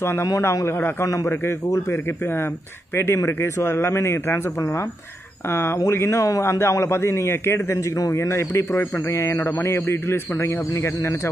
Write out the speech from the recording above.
So அந்த amount அவங்களோட account number இருக்குது, கூகுள் பே இருக்குது, பேடிஎம் இருக்குது. ஸோ அது எல்லாமே நீங்கள் ட்ரான்ஸ்ஃபர் பண்ணலாம். உங்களுக்கு இன்னும் வந்து அவங்கள பற்றி நீங்கள் கேட்டு தெரிஞ்சுக்கணும், என்ன எப்படி ப்ரொவைட் பண்ணுறீங்க, என்னோடய மணி எப்படி யூட்டிலைஸ் பண்ணுறீங்க அப்படின்னு கேட்டு நினச்சா.